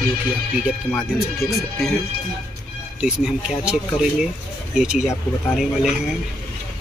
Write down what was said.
जो कि आप PDF के माध्यम से देख सकते हैं। तो इसमें हम क्या चेक करेंगे ये चीज़ आपको बताने वाले हैं।